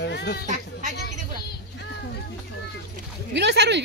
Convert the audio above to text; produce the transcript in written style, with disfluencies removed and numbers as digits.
Vino să arunci.